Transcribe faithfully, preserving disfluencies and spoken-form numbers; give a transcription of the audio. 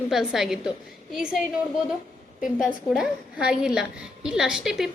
Pimples ಆಗಿತ್ತು. ಈ side ನೋಡ್ಬೋದು, ಪಿಂಪಲ್ಸ್ ಕೂಡ ಆಗಿಲ್ಲ. ಇಲ್ಲ ಅಷ್ಟೇ.